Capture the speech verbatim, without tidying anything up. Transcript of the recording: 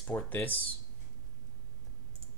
Export this.